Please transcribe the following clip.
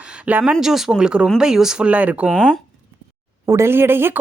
Lemon juice உங்களுக்கு ரொம்ப யூஸ்ஃபுல்லாக இருக்கும். உடல் எடையை.